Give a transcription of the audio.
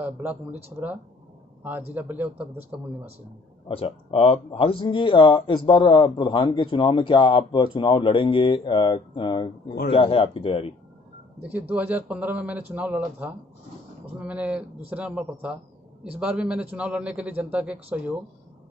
Block मुरली छपरा, जिला बलिया, उत्तर प्रदेश का मूल निवासी हूँ। अच्छा, हाथी सिंह जी, इस बार प्रधान के चुनाव में क्या आप चुनाव लड़ेंगे? क्या है आपकी तैयारी? देखिए, 2015 में मैंने चुनाव लड़ा था, उसमें मैंने दूसरे नंबर पर था। इस बार भी मैंने चुनाव लड़ने के लिए जनता के सहयोग।